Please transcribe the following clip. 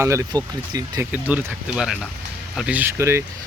বাঙালি প্রকৃতি থেকে দূরে থাকতে পারে না। আর বিশেষ করে।